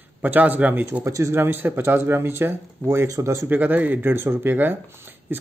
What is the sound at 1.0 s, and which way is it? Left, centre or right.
Speech, right.